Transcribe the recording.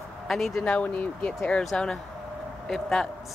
I need to know when you get to Arizona if that's